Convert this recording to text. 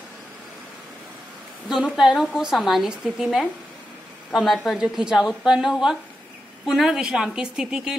दोनों पैरों को सामान्य स्थिति में, कमर पर जो खिंचाव उत्पन्न हुआ, पुनः विश्राम की स्थिति के।